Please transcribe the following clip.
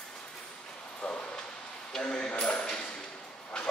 So that made my life easier.